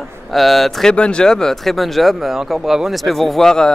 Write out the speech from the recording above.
Très bon job, très bon job. Encore bravo. On espère vous revoir.